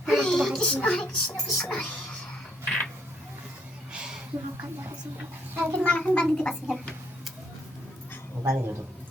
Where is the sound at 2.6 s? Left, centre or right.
Centre.